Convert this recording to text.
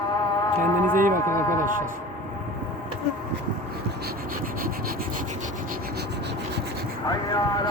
Kendinize iyi bakın arkadaşlar.